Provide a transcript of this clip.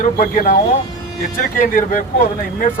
ಬಗ್ಗೆ ನಾವು ಎಚ್ಚರಿಕೆಯಿಂದ ಇರಬೇಕು. ಅದನ್ನ ಇಮ್ಮಿಡಿಯೇಟ್.